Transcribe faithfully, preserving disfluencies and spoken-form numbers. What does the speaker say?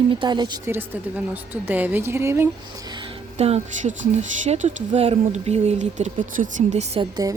Італія чотириста дев'яносто дев'ять гривень. Так, що це у нас ще тут? Вермут білий літр п'ятсот сімдесят дев'ять.